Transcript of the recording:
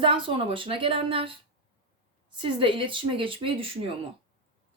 Sizden sonra başına gelenler sizle iletişime geçmeyi düşünüyor mu?